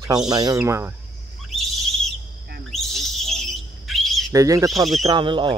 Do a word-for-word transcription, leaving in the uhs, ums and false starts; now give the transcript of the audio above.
ឆោងដៃវាមកហើយដែលយើងទៅថតវាក្រោមវាល្អ។